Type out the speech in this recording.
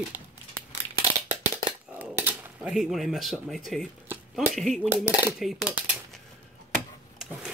Oh, I hate when I mess up my tape. Don't you hate when you mess your tape up? Okay.